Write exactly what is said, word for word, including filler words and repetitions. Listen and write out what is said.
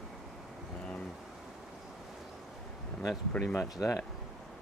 Um, and that's pretty much that.